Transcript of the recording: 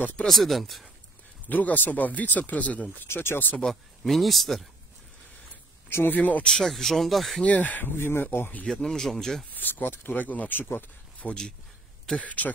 Prezydent, druga osoba wiceprezydent, trzecia osoba minister. Czy mówimy o trzech rządach? Nie, mówimy o jednym rządzie, w skład którego na przykład wchodzi tych trzech.